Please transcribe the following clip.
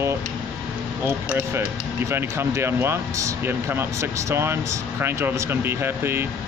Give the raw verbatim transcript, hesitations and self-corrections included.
All perfect. You've only come down once, you haven't come up six times. Crane driver's gonna be happy.